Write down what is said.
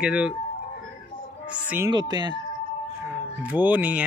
के जो सींग होते हैं वो नहीं है।